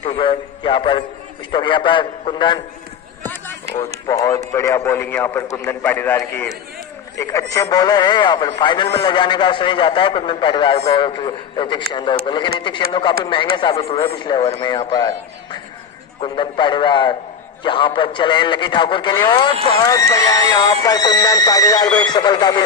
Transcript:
ठीक है, यहाँ पर मिस्टर यहाँ पर कुंदन, और बहुत बढ़िया बॉलिंग यहाँ पर कुंदन पाटीदार की। एक अच्छे बॉलर है यहाँ पर, फाइनल में ले जाने का श्रेय जाता है कुंदन पाटीदार को और ऋतिक शेंदो को, लेकिन ऋतिक शेंदो काफी महंगे साबित हुए पिछले ओवर में। यहाँ पर कुंदन पाटीदार यहाँ पर चले हैं लकी ठाकुर के लिए और बहुत बढ़िया यहाँ पर कुंदन पाटीदार को एक सफलता मिली।